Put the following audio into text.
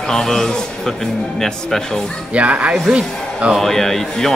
Combos, flipping Ness special. Yeah, I really. Oh yeah, you don't.